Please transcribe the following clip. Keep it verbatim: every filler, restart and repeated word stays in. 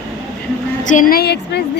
Chennai express.